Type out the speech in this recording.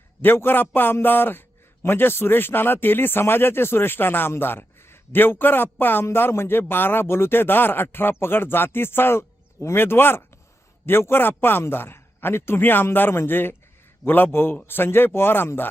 देवकर आप्पा आमदार म्हणजे सुरेश नाना तेली समाजाचे सुरेश नाना आमदार. देवकर आप्पा आमदार म्हणजे 12 बलुतेदार 18 पगड जातीचा उमेदवार देवकर आप्पा आमदार. आणि तुम्ही आमदार म्हणजे गुलाबभाऊ संजय पवार आमदार.